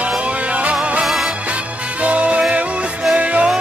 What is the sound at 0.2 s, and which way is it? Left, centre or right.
Music, right.